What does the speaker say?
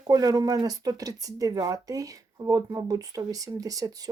Колір у мене 139, лот, мабуть, 187.